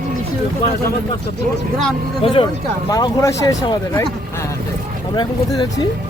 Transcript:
মাওয়া ঘোরা শেষ আমাদের, রাইট? আমরা এখন কোথায় যাচ্ছি?